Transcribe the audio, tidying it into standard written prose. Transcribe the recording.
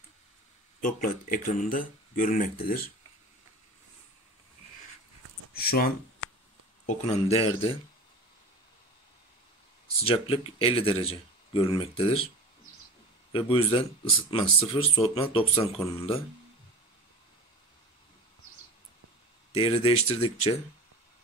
Doplight ekranında görülmektedir. Şu an okunan değerde sıcaklık 50 derece görülmektedir. Ve bu yüzden ısıtma 0, soğutma 90 konumunda. Değeri değiştirdikçe.